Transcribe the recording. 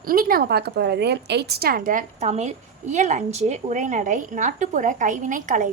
இன்றைக்கி நம்ம பார்க்க போகிறது 8th standard Tamil இயல் 5 உரைநடை நாட்டுப்புற கைவினை கலை.